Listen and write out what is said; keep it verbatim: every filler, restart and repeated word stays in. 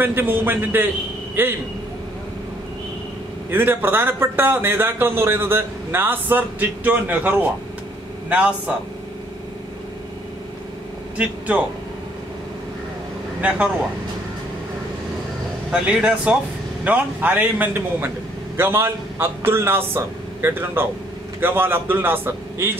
മൂവ്മെന്റിന്റെ aim. ഇതിന്റെ പ്രധാനപ്പെട്ട നേതാക്കൾ എന്ന് പറയുന്നത് നാസർ, ടിറ്റോ, നെഹ്റു ആണ്. നാസർ, ടിറ്റോ, നെഹ്റു ആണ് the leaders of Non Alignment Movement. Gamal Abdul Nasser കേട്ടിട്ടുണ്ടാവും, ഗമാൽ അബ്ദുൽ നാസർ. ഈ.